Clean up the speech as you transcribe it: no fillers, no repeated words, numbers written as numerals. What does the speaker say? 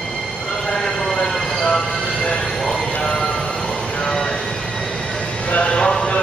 ご乗車ありがとうございました。終点大宮、大宮です。